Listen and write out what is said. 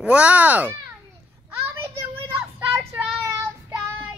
Wow! I'll be doing all-star tryouts, guys.